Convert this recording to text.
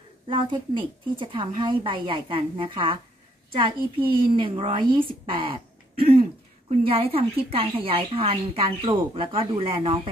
เล่าเทคนิคที่จะทำให้ใบใหญ่กันนะคะ จาก EP 128 คุณยายได้ทำคลิปการขยายพันธุ์การปลูกแล้วก็ดูแลน้องไป